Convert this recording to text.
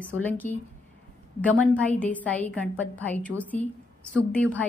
Solanki, Gamanbhai Desai, Ganpatbhai Joshi, Sukhdevbhai.